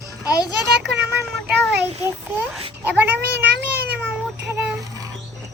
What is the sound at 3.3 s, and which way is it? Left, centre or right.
Cat, right.